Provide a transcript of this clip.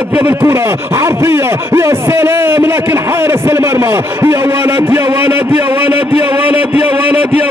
بالكرة عرضية، يا سلام، لكن حارس المرمى، يا ولد يا ولد يا ولد يا ولد يا ولد يا.